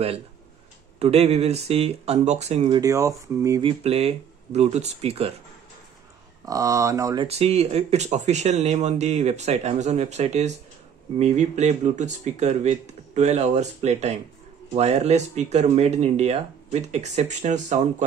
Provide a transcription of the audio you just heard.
Well, today we will see unboxing video of Mivi Play Bluetooth speaker. Now let's see, its official name on the website, Amazon website, is Mivi Play Bluetooth speaker with 12 hours playtime. Wireless speaker made in India with exceptional sound quality.